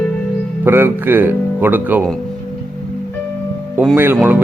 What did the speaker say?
பிறர்க்கு கொடுக்கவும் உண்மையில்.